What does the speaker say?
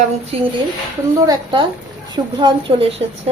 এবং চিংড়ির সুন্দর একটা সুঘ্রাণ চলে এসেছে।